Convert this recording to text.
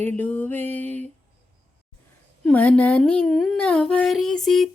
ಮನ ನಿನ್ನವರಿಸಿ.